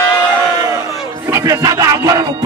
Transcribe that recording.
Rima pesada agora no.